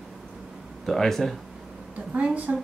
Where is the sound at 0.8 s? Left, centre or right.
Centre.